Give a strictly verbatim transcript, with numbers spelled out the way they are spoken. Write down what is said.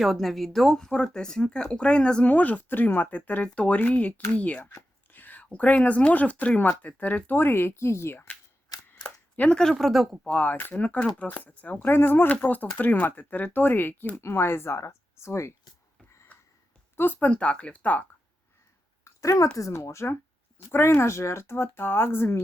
Одне відео, коротесеньке. Україна зможе втримати території, які є. Україна зможе втримати території, які є. Я не кажу про деокупацію, я не кажу про все це. Україна зможе просто втримати території, які має зараз. Свої. Туз пентаклів, так. Втримати зможе. Україна жертва, так, зміг.